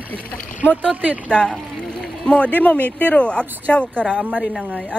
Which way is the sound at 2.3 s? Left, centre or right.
Left.